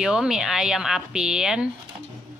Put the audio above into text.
Mie ayam Apin.